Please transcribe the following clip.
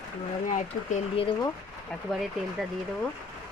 এবার আমি আর একটু তেল দিয়ে দেবো, একবারে তেলটা দিয়ে দেবো।